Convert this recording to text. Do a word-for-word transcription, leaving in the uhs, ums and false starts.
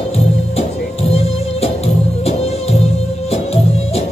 Sí.